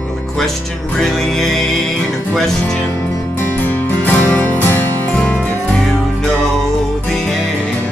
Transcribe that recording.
Well, the question really ain't a question if you know the